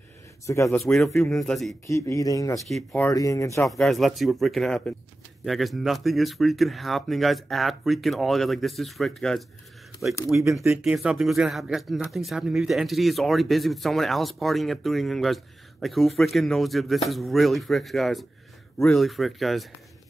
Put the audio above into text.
So guys, let's wait a few minutes. Let's keep eating. Let's keep partying and stuff, guys. Let's see what freaking happens. Yeah, guys, nothing is freaking happening, guys, at freaking all, guys. Like, this is fricked, guys. Like, we've been thinking something was gonna happen, guys. Nothing's happening. Maybe the entity is already busy with someone else partying at 3 a.m., guys. Like, who freaking knows if this is really fricked, guys. Really fricked, guys.